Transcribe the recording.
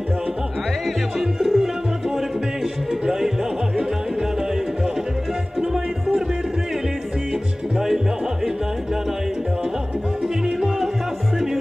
la. De ce într-una mă vorbești, la la la la la la. Numai vorbe rele zici, la la la la la la. Inima ca să-mi.